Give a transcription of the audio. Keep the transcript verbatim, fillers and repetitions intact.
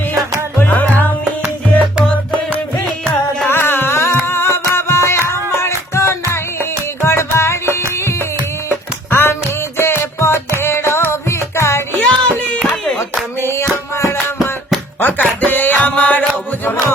ওরে আমি যে পথের ভিখারি। বাবা আমার তো নাই ঘর বাড়ি, আমি যে পথের ভিখারি। ও তুমি আমার আমার ও কাঁদে আমার বুঝ।